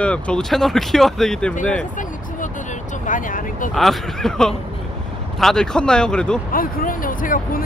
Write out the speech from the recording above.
저도 채널을 키워야 되기 때문에. 제가 새싹 유튜버들을 좀 많이 알거든요. 아, 그래요? 다들 컸나요, 그래도? 아, 그럼요. 제가 보는.